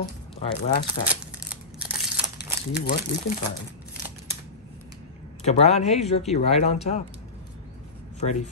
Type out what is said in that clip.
All right, last pack. See what we can find. Ke'Bryan Hayes rookie right on top. Freddie.